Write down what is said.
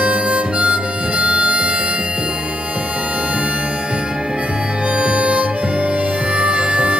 (no speech)